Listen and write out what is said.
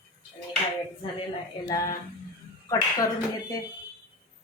आणि हा एक झालेला आहे, याला कट करून घेते.